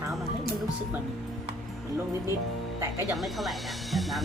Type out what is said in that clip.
ช้ามาเฮ้ยมันรู้สึกมันโล่งนิดๆแต่ก็ยังไม่เท่าไหร่นะแบบน้ำ